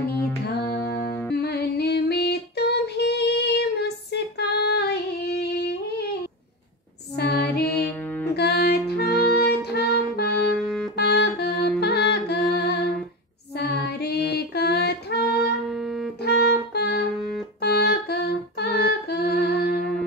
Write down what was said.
धा। मन में तुम्ही मुस्काए, सारे गा धा धा पा पा गा पा गा, सारे गा धा धा पा पा गा पा गा।